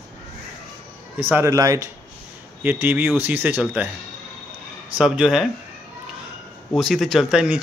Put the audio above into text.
ये सारे लाइट, ये टीवी उसी से चलता है, सब जो है उसी से चलता है। नीचे।